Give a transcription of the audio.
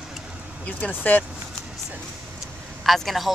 You was gonna sit. I was gonna hold.